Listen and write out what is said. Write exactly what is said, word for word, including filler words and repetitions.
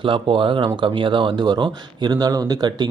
போக நமக்கு கம்மியாக தான் வந்து வரும். இருந்தாலும் வந்து கட்டிங்.